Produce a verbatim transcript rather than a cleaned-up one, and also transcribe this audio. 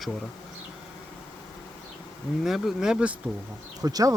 Вчора. Не, не без того. Хоча.